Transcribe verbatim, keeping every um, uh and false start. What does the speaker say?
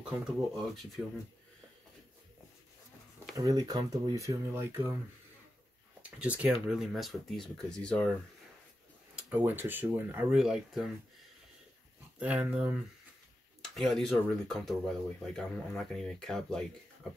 Comfortable Uggs, you feel me? Really comfortable, you feel me? Like, um, just can't really mess with these because these are a winter shoe and I really like them. And um, yeah, these are really comfortable, by the way. Like, I'm, I'm not gonna even cap. Like, I